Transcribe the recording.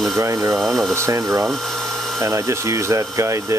The grinder on, or the sander on, and I just use that guide there.